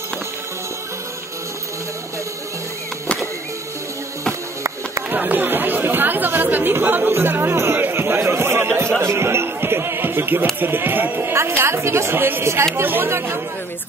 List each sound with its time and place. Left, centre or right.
4.3 s music: right
5.1 s speech: right
12.4 s speech: right
12.8 s speech: right